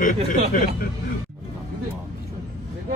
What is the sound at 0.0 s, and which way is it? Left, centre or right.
Speech, left.